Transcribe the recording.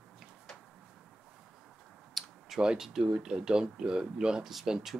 Try to do it. You don't have to spend too